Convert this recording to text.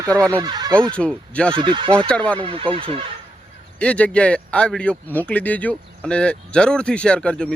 કરવાનું કહું છું, જ્યાં સુધી પહોંચાડવાનું હું કહું છું, એ જગ્યાએ આ વિડીયો મોકલી દેજો અને જરૂરથી શેર કરજો.